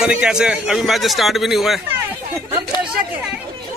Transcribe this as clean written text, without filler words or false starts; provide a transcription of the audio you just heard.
नहीं कैसे, अभी मैच स्टार्ट भी नहीं हुआ है। हम दर्शक हैं।